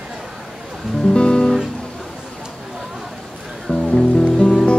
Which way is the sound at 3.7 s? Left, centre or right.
Left.